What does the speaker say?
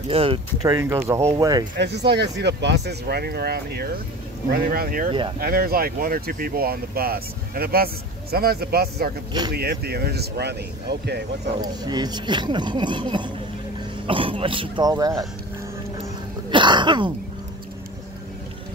Yeah, the train goes the whole way. It's just like I see the buses running around here, Yeah. And there's like one or two people on the bus. And the buses, sometimes the buses are completely empty and they're just running. Okay, what's up? Oh, jeez. What you call that?